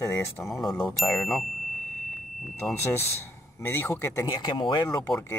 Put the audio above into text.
De esto, ¿no? Los low tire, ¿no? Entonces me dijo que tenía que moverlo porque